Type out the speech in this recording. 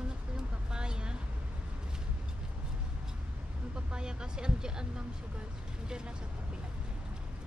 Ano po yung papaya? Yung papaya kasi andyan lang siya, guys. Andyan lang sa tabi.